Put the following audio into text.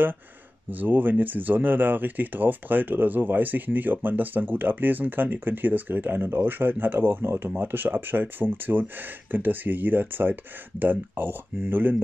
So, wenn jetzt die Sonne da richtig drauf prallt oder so, weiß ich nicht, ob man das dann gut ablesen kann. Ihr könnt hier das Gerät ein- und ausschalten, hat aber auch eine automatische Abschaltfunktion. Ihr könnt das hier jederzeit dann auch nullen.